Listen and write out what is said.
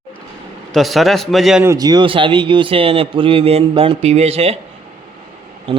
તો સરસ મજાનું જ્યુસ આવી ગયું છે અને પૂર્વીબેન પણ પીવે છે. અને